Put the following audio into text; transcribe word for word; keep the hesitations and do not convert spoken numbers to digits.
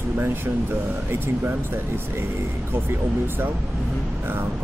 You mentioned uh, eighteen grams, that is a coffee oatmeal stout. Mm-hmm. Um,